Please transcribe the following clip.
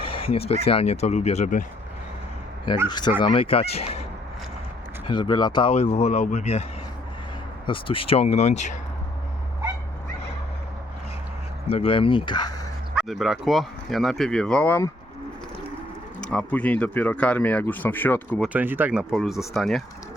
Niespecjalnie to lubię, żeby jak już chcę zamykać, żeby latały, bo wolałbym je po prostu ściągnąć do gołębnika. Gdy brakło, ja najpierw je wołam, a później dopiero karmię, jak już są w środku, bo część i tak na polu zostanie.